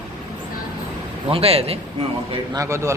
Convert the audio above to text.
వంకాయ అది? వంకాయ. నాకు వద్దు.